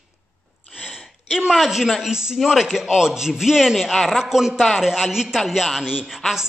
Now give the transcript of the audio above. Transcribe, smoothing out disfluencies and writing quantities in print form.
Immagina il signore che oggi viene a raccontare agli italiani, a